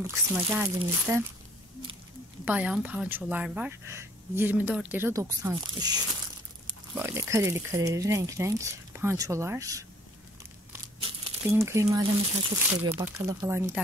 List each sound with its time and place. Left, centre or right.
0.0 s speech: centre
2.4 s speech: centre
7.0 s speech: centre